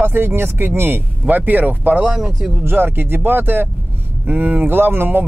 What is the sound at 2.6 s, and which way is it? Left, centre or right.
Speech, right.